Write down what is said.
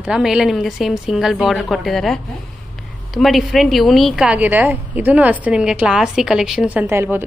ಮೇಲೆ ನಿಮಗೆ same single border ಕೊಟ್ಟಿದ್ದಾರೆ. ತುಂಬ ಡಿಫ್ರೆಂಟ್ ಯೂನೀಕ್ ಆಗಿದೆ. ಇದೂ ಅಷ್ಟೇ ನಿಮಗೆ ಕ್ಲಾಸಿ ಕಲೆಕ್ಷನ್ಸ್ ಅಂತ ಹೇಳ್ಬೋದು.